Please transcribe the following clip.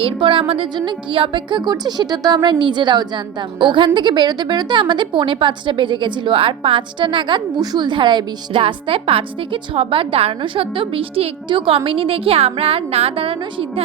এরপর আমাদের জন্য কি অপেক্ষা করছে সেটা তো আমরা নিজেরাও জানতাম না। ওখান থেকে বেরোতে বেরোতে আমাদের 4:45 বেজে গেছিল, আর 5টা নাগাদ মুষলধারায় বৃষ্টি। রাস্তায় 5 থেকে 6 বার দাঁড়ানো সত্ত্বেও বৃষ্টি একটুও কমেনি দেখে আমরা আর না দাঁড়ানোর সিদ্ধান্ত।